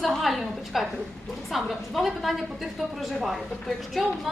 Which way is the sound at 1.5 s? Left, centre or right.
Centre.